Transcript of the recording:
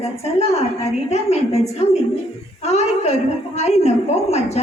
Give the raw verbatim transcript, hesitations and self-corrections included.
चला आता रिटायरमेंट झाली, काय करू काय नको, मजा.